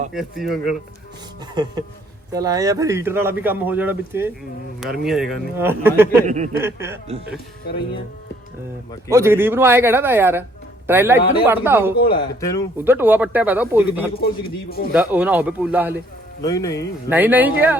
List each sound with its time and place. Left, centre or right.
0.1 s a man's voice: centre
2.3 s a man's voice: centre
6.2 s speech: right
6.6 s speech: centre
9.0 s speech: centre
12.1 s speech: centre
12.7 s speech: centre
14.2 s speech: left
14.9 s speech: centre
16.4 s speech: centre
17.1 s speech: centre